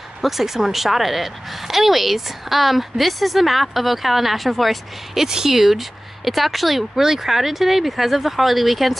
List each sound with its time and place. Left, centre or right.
0.2 s speech: centre